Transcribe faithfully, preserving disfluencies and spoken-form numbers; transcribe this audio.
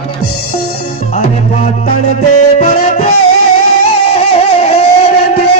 अरे पाटण दे बड़ दे।